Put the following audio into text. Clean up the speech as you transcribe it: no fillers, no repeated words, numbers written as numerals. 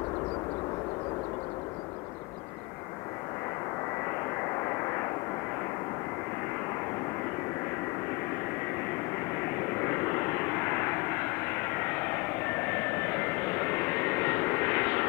(no speech)